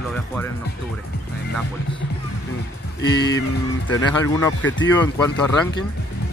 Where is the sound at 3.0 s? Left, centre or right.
Left.